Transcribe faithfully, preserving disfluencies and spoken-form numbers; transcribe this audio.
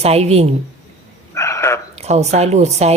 สายวิ่ง ครับ เข้าสายรูดสาย